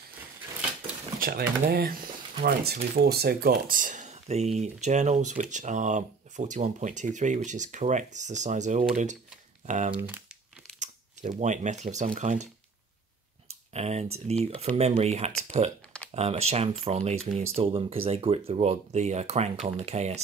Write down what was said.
Chuck that in there. Right, we've also got the journals, which are 41.23, which is correct. It's the size I ordered. They're white metal of some kind. And from memory, you had to put a chamfer on these when you install them because they grip the rod, the crank on the KS.